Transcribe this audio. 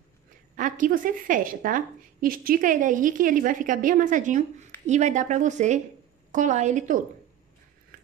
Aqui você fecha, tá? Estica ele aí que ele vai ficar bem amassadinho e vai dar pra você colar ele todo.